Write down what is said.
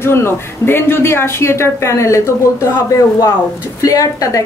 জন্য। দেন যদি আসি এটার প্যানেলে, তো বলতে হবে ওয়াও, ফ্লেয়ারটা।